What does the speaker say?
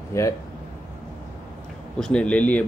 यह उसने ले लिए।